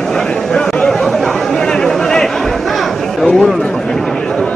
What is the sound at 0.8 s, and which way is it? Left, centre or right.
Chatter, centre.